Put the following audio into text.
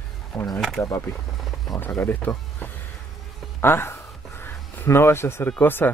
Bueno, ahí está, papi. Vamos a sacar esto. Ah, no vaya a ser cosa.